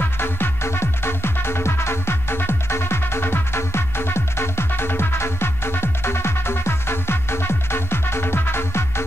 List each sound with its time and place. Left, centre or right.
0.0 s music: left